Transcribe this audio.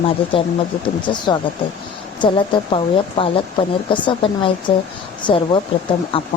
माझ्या चॅनलमध्ये तुमचं स्वागत आहे. चला तर पाहूया पालक पनीर कसं बनवायचं. सर्वप्रथम आपण